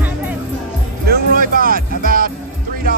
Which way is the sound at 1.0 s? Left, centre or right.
Right.